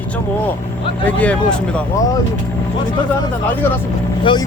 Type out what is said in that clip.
2.5 애기에 먹었습니다. 와, 이거 지금 인터뷰 하는데 난리가 났습니다. 야, 이거.